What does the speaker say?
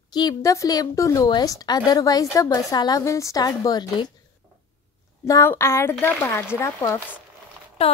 Keep the flame to lowest, otherwise the masala will start burning. Now add the bajra puffs.